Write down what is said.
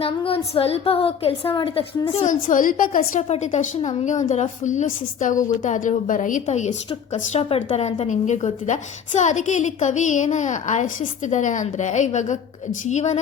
ನಮ್ಗೊಂದು ಸ್ವಲ್ಪ ಹೋಗಿ ಕೆಲಸ ಮಾಡಿದ ತಕ್ಷಣ, ಒಂದು ಸ್ವಲ್ಪ ಕಷ್ಟಪಟ್ಟಿದ ತಕ್ಷಣ ನಮಗೆ ಒಂಥರ ಫುಲ್ಲು ಸುಸ್ತಾಗೋಗುತ್ತೆ. ಆದರೆ ಒಬ್ಬ ರೈತ ಎಷ್ಟು ಕಷ್ಟಪಡ್ತಾರೆ ಅಂತ ನಿಮಗೆ ಗೊತ್ತಿದೆ. ಸೊ ಅದಕ್ಕೆ ಇಲ್ಲಿ ಕವಿ ಏನು ಆಶಿಸ್ತಿದ್ದಾರೆ ಅಂದರೆ, ಇವಾಗ ಜೀವನ.